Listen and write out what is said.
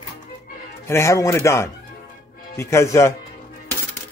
And I haven't won a dime because